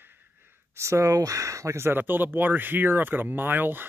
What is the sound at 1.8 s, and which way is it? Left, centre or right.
Speech, right.